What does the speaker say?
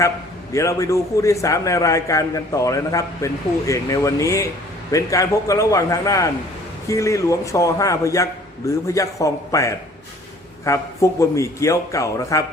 ครับ เดี๋ยวเราไปดูคู่ที่ 3 ในรายการกันต่อเลยนะครับ เป็นคู่เอกในวันนี้ เป็นการพบกันระหว่างทางด้านคีรีหลวงช5พยัคฆ์หรือพยัคฆ์คลอง 8 ครับฟุกบะหมี่เกี๊ยวเก่านะครับ